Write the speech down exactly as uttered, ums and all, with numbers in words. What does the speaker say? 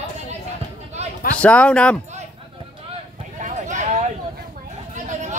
Sáu năm.